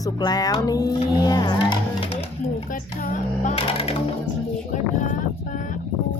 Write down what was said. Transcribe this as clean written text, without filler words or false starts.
สุกแล้วเนี่ย หมูกระทะปะ หมูกระทะปะปู